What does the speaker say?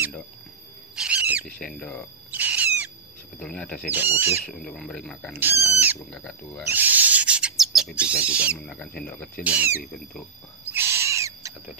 Sendok. Jadi sendok, sebetulnya ada sendok khusus untuk memberi makan anak burung kakak tua, tapi bisa juga menggunakan sendok kecil yang dibentuk atau.